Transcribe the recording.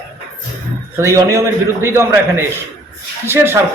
তো এই অনিয়মের বিরুদ্ধেই তো আমরা এখানে এসেছি। কিসের?